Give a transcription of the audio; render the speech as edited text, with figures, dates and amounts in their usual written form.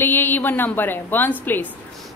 ये even number है, ones place.